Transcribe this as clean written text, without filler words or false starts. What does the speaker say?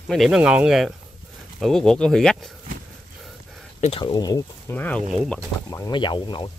Mấy điểm nó ngon ghê. Mà cuối cuộc nó bị rách. Cái trời ơi, mũ má ơi, mũ bận bận bận nó dầu ông nội.